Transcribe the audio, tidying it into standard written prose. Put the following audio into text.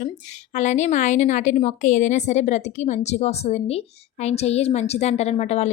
అలానే మా ఆయన నాటిన మొక్క ఏదైనా సరే బ్రతికి మంచిగా వస్తుందండి. ఆయన చెయ్యి మంచిది అంటారనమాట వాళ్ళు.